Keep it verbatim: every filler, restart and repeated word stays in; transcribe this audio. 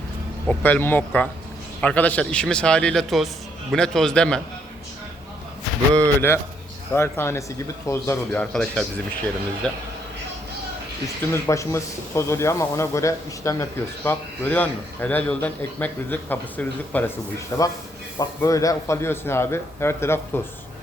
Opel Mokka. Arkadaşlar, işimiz haliyle toz. Bu ne toz deme. Böyle kar tanesi gibi tozlar oluyor arkadaşlar bizim iş yerimizde. Üstümüz başımız toz oluyor ama ona göre işlem yapıyoruz. Bak, görüyor musun? Helal yoldan ekmek rızık kapısı, rızık parası bu işte bak. Bak, böyle ufalıyorsun abi. Her taraf toz.